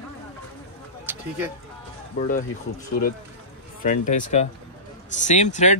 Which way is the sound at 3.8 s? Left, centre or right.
Left.